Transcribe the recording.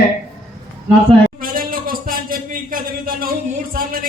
నర్సయ్య. ప్రజల్లోకి వస్తా అని చెప్పి ఇంకా తిరుగుతున్నావు. 3 సార్లు.